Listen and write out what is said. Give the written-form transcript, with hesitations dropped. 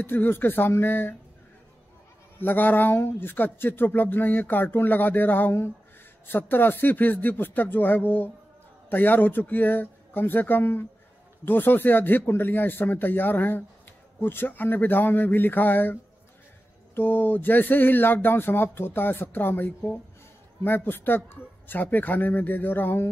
चित्र भी उसके सामने लगा रहा हूँ, जिसका चित्र उपलब्ध नहीं है कार्टून लगा दे रहा हूँ। 70-80% पुस्तक जो है वो तैयार हो चुकी है। कम से कम 200 से अधिक कुंडलियाँ इस समय तैयार हैं। कुछ अन्य विधाओं में भी लिखा है। तो जैसे ही लॉकडाउन समाप्त होता है 17 मई को, मैं पुस्तक छापे खाने में दे दे रहा हूँ।